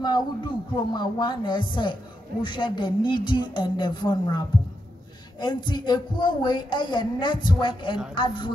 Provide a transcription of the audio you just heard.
Ma wodu kurom a, woa na ɛsɛ wohwɛ the needy and the vulnerable. Nti ekuo wei ɛyɛ network and advocacy.